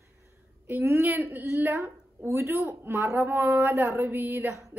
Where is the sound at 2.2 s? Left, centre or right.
Right.